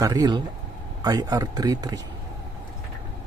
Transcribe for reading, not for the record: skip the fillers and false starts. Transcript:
Caril IR33.